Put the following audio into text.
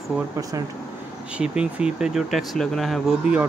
4%। Shipping फ़ी पे जो tax लगना है वो भी।